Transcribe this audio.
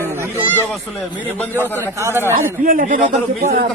మీరు ఉద్యోగస్తులే, మీరు ఇబ్బంది పడతారు ఖచ్చితంగా. మీరందరూ మీ.